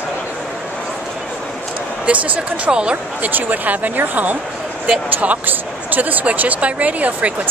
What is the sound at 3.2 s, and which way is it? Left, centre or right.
Speech, right.